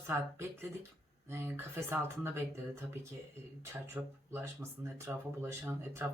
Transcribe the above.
Saat bekledik. Kafes altında bekledi tabii ki, çer çöp bulaşmasın, etrafa bulaşan, etraf.